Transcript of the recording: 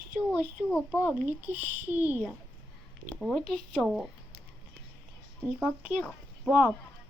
Все, все, пап, не киши. Вот и все. Никаких пап.